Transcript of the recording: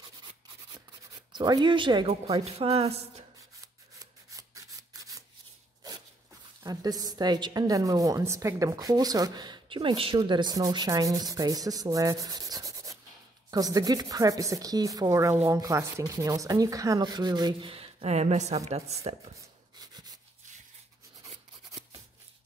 So I go quite fast at this stage, and then we will inspect them closer to make sure there is no shiny spaces left, because the good prep is a key for a long-lasting nails, and you cannot really mess up that step.